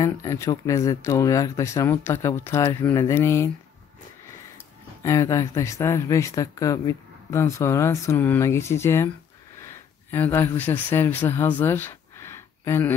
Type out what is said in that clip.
Çok lezzetli oluyor arkadaşlar. Mutlaka bu tarifimle deneyin. Evet arkadaşlar, 5 dakikadan sonra sunumuna geçeceğim. Evet arkadaşlar, servise hazır. Ben